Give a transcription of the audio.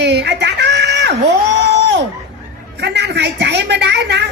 อาจ๋ารย์ อ้าว โห ขนาดหายใจ๋บ่ได้นะ